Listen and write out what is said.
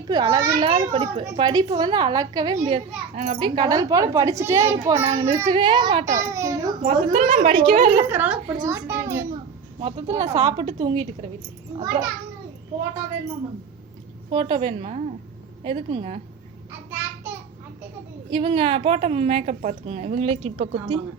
அளவில்லாத படிப்பு. படிப்பு வந்து அளக்கவே முடியாது. நாங்கள் அப்படியே கடல் போல் படிச்சுட்டே இருப்போம். நாங்கள் நிறுத்தவே மாட்டோம். மொத்தத்தில் நான் படிக்கவே இல்லை. மொத்தத்தில் நான் சாப்பிட்டு தூங்கிட்டு இருக்கிறேன் வீட்டில். அப்புறம் போட்டோ வேணுமா? ஃபோட்டோ வேணுமா? எதுக்குங்க? இவங்க போட்ட மேக்கப் பார்த்துக்குங்க. இவங்களே கிளிப்பை குத்தி.